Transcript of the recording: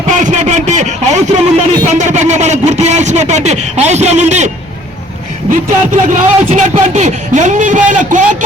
చెప్పాల్సినటువంటి అవసరం ఉందని సందర్భంగా మనం గుర్తు చేయాల్సినటువంటి అవసరం ఉంది. విద్యార్థులకు రావాల్సినటువంటి 8,000 కోట్ల.